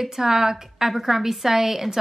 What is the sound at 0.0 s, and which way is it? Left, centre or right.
A woman's voice, centre.